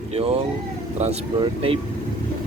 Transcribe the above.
Yung transfer tape.